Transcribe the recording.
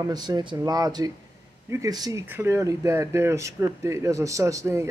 Common sense and logic, you can see clearly that they're scripted. There's a such thing.